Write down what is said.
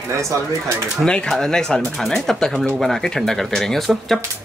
नए साल में ही खाएंगे। नए साल में खाना है, तब तक हम लोग बना के ठंडा करते रहेंगे उसको। चप।